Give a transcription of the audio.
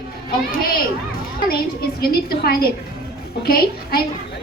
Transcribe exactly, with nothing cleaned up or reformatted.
Okay. Challenge is you need to find it. Okay? And.